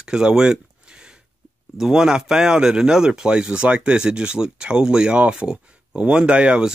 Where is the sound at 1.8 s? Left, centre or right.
Centre.